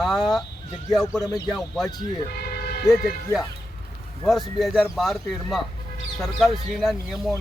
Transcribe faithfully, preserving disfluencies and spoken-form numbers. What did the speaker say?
આ જગ્યા ઉપર અમે જ્યાં ઊભા છીએ એ જગ્યા વર્ષ બે હજાર બાર તેરમાં સરકારશ્રીના નિયમો.